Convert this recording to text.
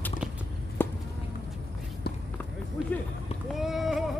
옳지.